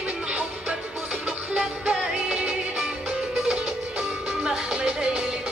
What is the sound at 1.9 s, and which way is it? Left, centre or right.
Music, centre.